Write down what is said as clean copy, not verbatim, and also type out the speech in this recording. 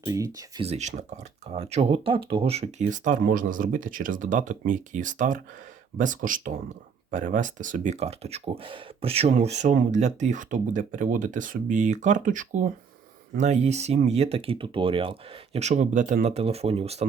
Стоїть фізична картка. А чого так? Того, що Київстар можна зробити через додаток Мій Київстар безкоштовно. Перевести собі карточку. Причому всьому для тих, хто буде переводити собі карточку на eSIM, є такий туторіал. Якщо ви будете на телефоні встановлювати